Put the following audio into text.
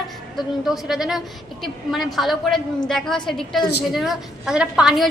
তো সেটা যেন একটি মানে ভালো করে দেখা হয় সেদিকটা, সেই জন্য। তাছাড়া পানীয়।